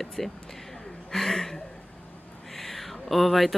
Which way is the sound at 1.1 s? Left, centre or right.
Centre.